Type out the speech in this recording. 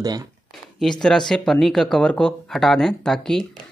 दें। इस तरह से पन्नी का कवर को हटा दें ताकि।